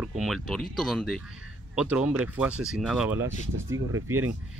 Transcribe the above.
Como El Torito, donde otro hombre fue asesinado a balazos. Testigos refieren.